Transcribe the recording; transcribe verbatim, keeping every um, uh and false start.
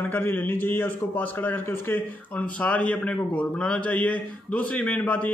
जानकारी लेनी चाहिए, उसको पास खड़ा करके उसके अनुसार ही अपने को गोल बनाना चाहिए। दूसरी मेन बात ये।